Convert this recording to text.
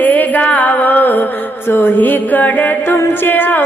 गाव, चोहीकडे तुमचे.